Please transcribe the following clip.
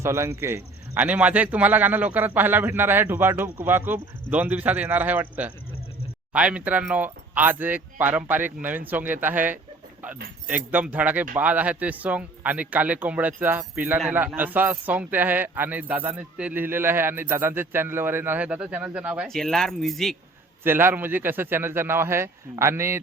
सोलंके. आणि माझं एक तुम्हाला गाणं लवकरच पाहायला भेटणार आहे, ढुबाढुब कुबाकुब, 2 दिवसात येणार आहे वाटतं. हाय मित्रांनो, आज एक पारंपरिक नवीन सॉन्ग येत आहे, एकदम धडाकेबाज आहे ते सॉन्ग आणि काले कोंबड्याचा पिला नेला असा सॉन्ग ते आहे आणि दादाने ते लिहिलेलं आहे आणि दादांच्या चॅनलवर येणार आहे. दादा, चॅनलचं नाव आहे? चेल्हार म्युझिक. चेल्हार म्युझिक असं चॅनलचं नाव आहे आणि.